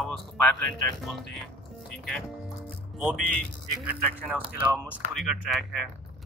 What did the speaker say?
वो उसको pipeline track बोलते हैं, ठीक है, वो भी एक अट्रैक्शन है। उसके अलावा मुश्कपुरी का ट्रैक है।